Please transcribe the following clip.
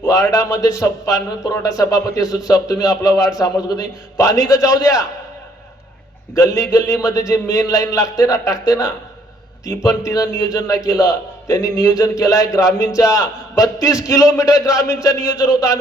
वार्डामध्ये पाणी पुरवठा सभापती असून सब तुम्ही आपला वार्ड सांभाळतो नाही. पाणी तर जाऊ द्या, गल्ली गल्लीमध्ये जे मेन लाईन लागते ना, टाकते ना, ती पण तिनं नियोजन नाही केलं. त्यांनी नियोजन केलं आहे ग्रामीणच्या 32 किलोमीटर ग्रामीणचं नियोजन होतं. आम्ही.